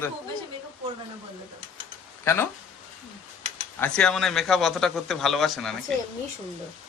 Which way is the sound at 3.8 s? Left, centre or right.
Centre.